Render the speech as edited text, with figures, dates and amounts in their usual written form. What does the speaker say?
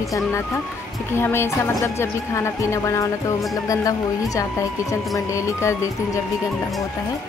करना था, क्योंकि हमेशा मतलब जब भी खाना पीना बनाना तो मतलब गंदा हो ही जाता है किचन, तो मैं डेली कर देती हूँ जब भी गंदा होता है।